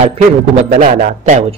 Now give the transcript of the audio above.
फिर हुकूमत बनाना तय हो।